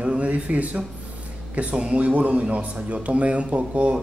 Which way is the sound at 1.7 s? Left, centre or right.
Right.